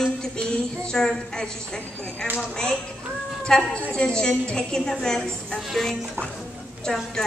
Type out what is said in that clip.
To be served as your secretary. I will make tough decisions, taking the risks of doing job done.